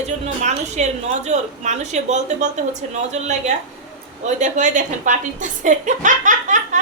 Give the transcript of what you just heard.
এজন্য মানুষের নজর, মানুষে বলতে বলতে হচ্ছে নজর লাগা। ওই দেখো, ওই দেখেন পাটিতেছে।